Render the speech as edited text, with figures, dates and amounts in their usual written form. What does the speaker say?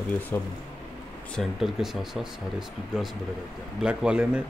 ये sub centre के साथ साथ सारे स्पीकर्स बड़े रहते हैं। ब्लैक वाले में।